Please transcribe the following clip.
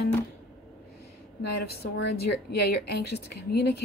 Knight of Swords, you're anxious to communicate.